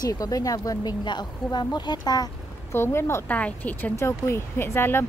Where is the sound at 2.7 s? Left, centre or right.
Left.